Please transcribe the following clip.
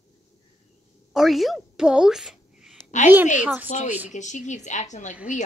Are you both the I say it's Chloe because she keeps acting like we